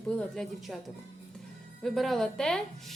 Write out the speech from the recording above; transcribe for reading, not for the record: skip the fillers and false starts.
Купила для дівчаток. Вибирала те,